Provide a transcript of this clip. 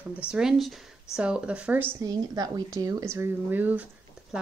From the syringe. So the first thing that we do is we remove the